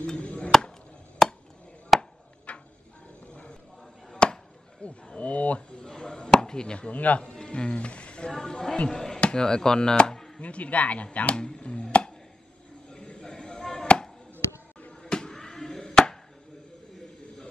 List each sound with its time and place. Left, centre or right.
0.0 s chop: left
0.5 s chop: centre
2.0 s chopping: left
4.1 s chop: left
5.0 s a sound: left
5.9 s chop: centre
6.9 s speech: left
7.3 s music: left
8.3 s a sound: centre
9.2 s chop: centre
10.4 s speech: left
11.3 s music: left
12.9 s chop: left
15.0 s chop: centre